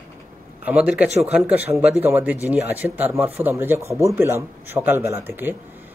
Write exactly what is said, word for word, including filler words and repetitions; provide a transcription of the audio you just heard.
আমাদের কাছে ওখানকার সাংবাদিক আমাদের যিনি আছেন তার মারফত আমরা যা খবর পেলাম সকালবেলা থেকে।